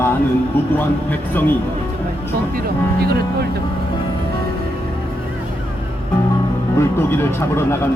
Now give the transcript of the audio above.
많은 무고한 백성이 목 뒤로 이거를 돌려. 물고기를 잡으러 나간.